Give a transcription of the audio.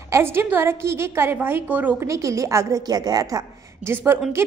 SDM द्वारा की गई कार्यवाही को रोकने के लिए आग्रह किया गया था, जिस पर उनके